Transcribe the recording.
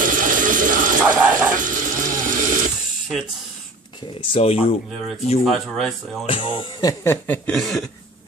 Shit. Okay, so you Lyrics. Try to raise the only hope.